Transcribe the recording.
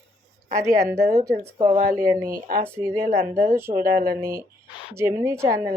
అది అందరూ తెలుసుకోవాలి అని, ఆ సీరియల్ అందరూ చూడాలని జెమినీ ఛానల్.